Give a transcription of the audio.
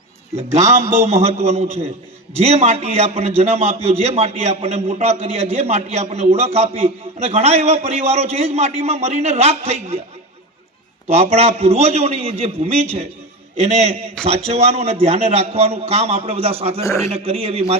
એટલે ગામ બહુ મહત્વનું છે. જે માટીએ આપણને જન્મ આપ્યો, જે માટીએ આપણને મોટા કર્યા, જે માટીએ આપણને ઓળખ આપી, અને ઘણા એવા પરિવારો છે એ જ માટીમાં મરીને રાખ થઈ ગયા. તો આપણા પૂર્વજોની જે ભૂમિ છે એને સાચવવાનું અને ધ્યાને રાખવાનું કામ આપણે બધા સાથે મળીને કરીએ એવી મારી.